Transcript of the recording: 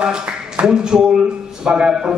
Muncul sebagai.